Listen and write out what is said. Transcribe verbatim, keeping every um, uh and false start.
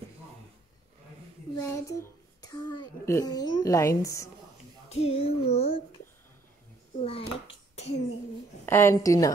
Red L- lines to look like tennis. Antenna.